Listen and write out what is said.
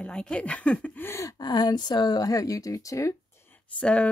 like it. And so I hope you do too. So.